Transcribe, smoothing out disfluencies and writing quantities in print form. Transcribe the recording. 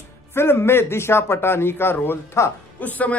Film में दिशा पटानी का role था। उस समय।